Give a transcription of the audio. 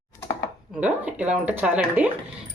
ఇంకా ఇలా ఉంటే చాలండి.